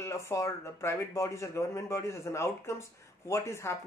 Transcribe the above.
for private bodies or government bodies as an outcomes, what is happening.